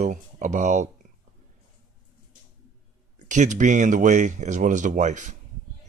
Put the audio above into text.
About kids being in the way as well as the wife.